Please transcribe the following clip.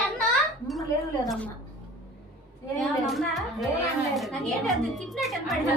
లేదు లేదమ్మా. ఏమన్నా ఉందా? నాకేంటి అది తిట్టినట్టు.